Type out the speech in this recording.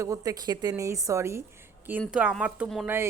করতে খেতে নেই, সরি, কিন্তু আমার তো মনে হয়।